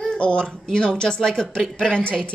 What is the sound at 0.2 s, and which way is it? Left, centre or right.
A woman's voice, left.